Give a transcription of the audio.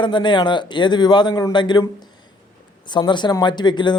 തന്നെയാണ് ഏത് വിവാദങ്ങളുണ്ടെങ്കിലും സന്ദർശനം മാറ്റിവെക്കില്ലെന്ന്.